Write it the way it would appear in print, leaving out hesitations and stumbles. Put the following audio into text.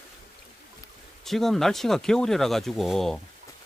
지금 날씨가 겨울이라 가지고.